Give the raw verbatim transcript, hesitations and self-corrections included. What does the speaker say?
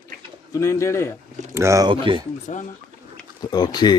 Tunaendelea. Ah, okay. Nashukuru sana. Okay.